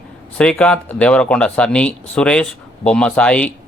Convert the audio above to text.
Srikanth, Devarakonda Sunny, Suresh, Bommasai,